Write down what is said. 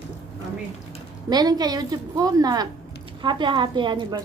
Mami. Meron kay YouTube ko na happy happy anniversary.